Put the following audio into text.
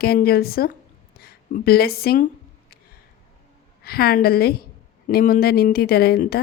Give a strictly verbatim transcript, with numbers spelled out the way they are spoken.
Angels blessing ಹ್ಯಾಂಡಲ್ಲಿ ನಿಮ್ಮ ಮುಂದೆ ನಿಂತಿದ್ದಾರೆ ಅಂತ.